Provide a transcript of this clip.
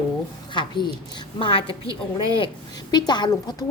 ค่ะพี่มาจากพี่องค์แรกพี่จ๋าหลวงพ่อท